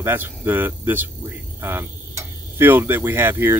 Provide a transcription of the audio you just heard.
That's this field that we have here.